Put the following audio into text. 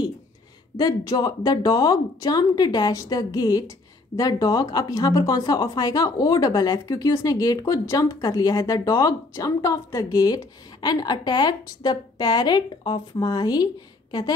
The dog jumped dash the gate. The dog, अब यहाँ पर कौन सा ऑफ आएगा? OFF, क्योंकि उसने गेट को जंप कर लिया है। The dog jumped off the gate and attacked the parrot of my, कहता है।